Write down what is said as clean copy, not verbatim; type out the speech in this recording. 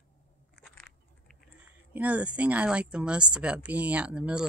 You know, the thing I like the most about being out in the middle